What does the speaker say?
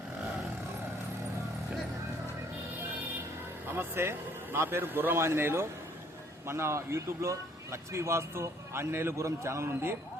నమస్తే, నా పేరు గుర్రం ఆంజనేయులు. మన యూట్యూబ్లో లక్ష్మీ వాస్తు ఆంజనేయులు గుర్రం ఛానల్ ఉంది.